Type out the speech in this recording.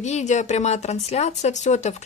Видео, прямая трансляция, все это.